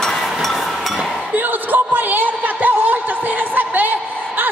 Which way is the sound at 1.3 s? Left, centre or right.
Right.